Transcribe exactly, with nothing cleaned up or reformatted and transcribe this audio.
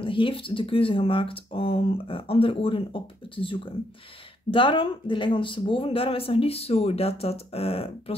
Heeft de keuze gemaakt om uh, andere oorden op te zoeken. Daarom, die liggen ondersteboven, daarom is het nog niet zo dat dat uh,